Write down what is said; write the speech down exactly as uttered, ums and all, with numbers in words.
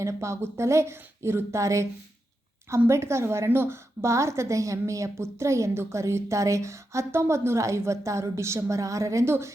ನೆನಪಾಗುತ್ತಲೇ ಇರುತ್ತಾರೆ. ಅಂಬೇಡ್ಕರ್ ಅವರನ್ನು ಭಾರತದ ಹೆಮ್ಮೆಯ ಪುತ್ರ ಎಂದು ಕರೆಯುತ್ತಾರೆ. ಹತ್ತೊಂಬತ್ತು ನೂರ ಐವತ್ತಾರು ಡಿಸೆಂಬರ್ ಆರರಂದು.